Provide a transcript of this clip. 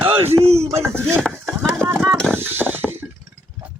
ওই, বাইরে রে। মার, মার, মার।